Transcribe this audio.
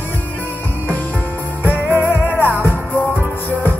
Để làm con.